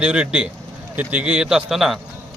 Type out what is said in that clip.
रेड्डी हे तिघे येत असताना.